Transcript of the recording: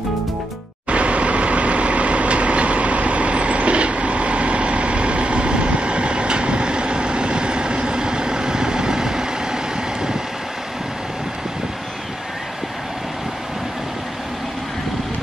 (no speech)